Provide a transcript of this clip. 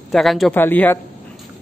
Kita akan coba lihat.